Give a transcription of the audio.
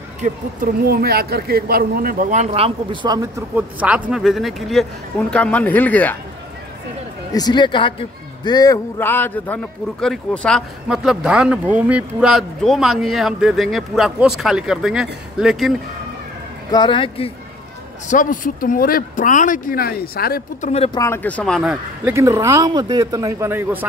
के पुत्र मोह में आकर के एक बार उन्होंने भगवान राम को विश्वामित्र को साथ में भेजने के लिए उनका मन हिल गया। इसलिए कहा कि देहु राज धन पुरकरी कोसा, मतलब धन भूमि पूरा जो मांगी है हम दे देंगे, पूरा कोष खाली कर देंगे। लेकिन कह रहे हैं कि सब सुत मोरे प्राण की नहीं, सारे पुत्र मेरे प्राण के समान है, लेकिन राम देत नहीं बने गोसाई।